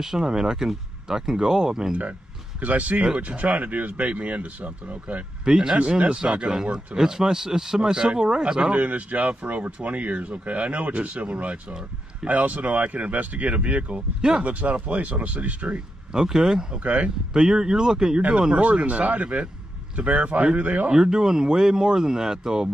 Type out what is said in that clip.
I mean, I can go. I mean, okay. Because I see what you're trying to do is bait me into something, okay? Bait you into something. That's not going to work tonight. It's my civil rights. I've been doing this job for over 20 years, okay? I know what your civil rights are. I also know I can investigate a vehicle that looks out of place on a city street. Okay. Okay. But you're doing more than that. Inside of it to verify who they are. You're doing way more than that, though.